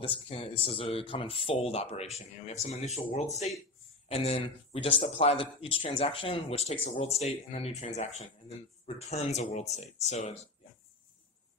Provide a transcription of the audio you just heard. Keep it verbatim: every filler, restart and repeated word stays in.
This, can, this is a common fold operation. You know, we have some initial world state, and then we just apply the, each transaction, which takes a world state and a new transaction, and then returns a world state. So, yeah.